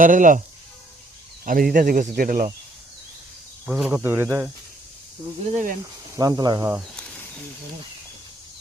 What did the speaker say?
আরে ল, আমি দিতেছি গোসল, তুই এটা ল। গোসল করতে পারি তো। ঘুরে যাবেন। ক্লান্ত লাগে, হ্যাঁ।